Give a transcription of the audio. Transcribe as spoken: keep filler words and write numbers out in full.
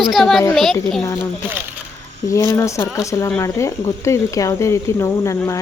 ಭಯ ಪಟ್ಟಿದ್ದೀನಿ ನಾನಂತೂ. ಏನೇನೋ ಸರ್ಕಸ್ ಎಲ್ಲ ಮಾಡಿದೆ ಗೊತ್ತು. ಇದಕ್ಕೆ ಯಾವುದೇ ರೀತಿ ನೋವು ನಾನು.